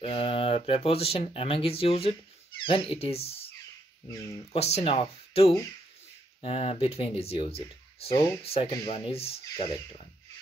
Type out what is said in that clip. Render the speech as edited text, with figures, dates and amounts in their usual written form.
preposition among is used. When it is question of two, between is used. So second one is correct one.